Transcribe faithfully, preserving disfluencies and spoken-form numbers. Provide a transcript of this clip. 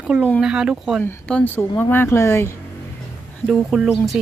คุณลุงนะคะ ทุกคนต้นสูงมากๆเลย ดูคุณลุงสิ